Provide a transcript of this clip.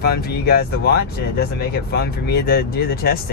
Fun for you guys to watch, and it doesn't make it fun for me to do the testing.